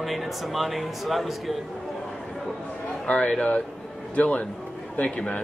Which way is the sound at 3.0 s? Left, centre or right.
Left.